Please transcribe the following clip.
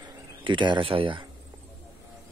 Di daerah saya.